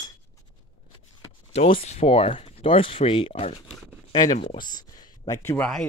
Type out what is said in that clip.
Those three are animals, like